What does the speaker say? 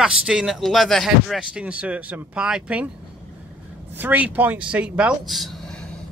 Contrasting leather headrest inserts and piping, 3-point seat belts.